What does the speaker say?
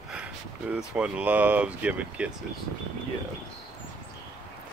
This one loves giving kisses. Yes.